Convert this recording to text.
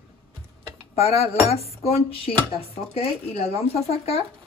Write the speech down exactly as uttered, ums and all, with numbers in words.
Para las conchitas, ¿ok? Y las vamos a sacar.